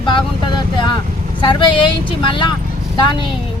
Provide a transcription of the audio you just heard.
బాగుంటుందో సర్వే చేయించి మళ్ళా దాన్ని.